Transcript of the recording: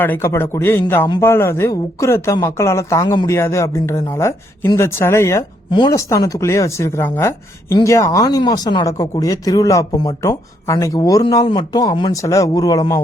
அழைக்கப்படக்கூடிய இந்த அம்பாளது உக்கிரத்தை மக்களால் தாங்க முடியாது அப்படின்றதுனால இந்த சிலையை மூலஸ்தானத்துக்குள்ளேயே வச்சிருக்கிறாங்க. இங்கே ஆனி மாசம் நடக்கக்கூடிய திருவிழா அப்போ மட்டும் அன்னைக்கு ஒரு நாள் மட்டும் அம்மன் சிலை ஊர்வலமாக.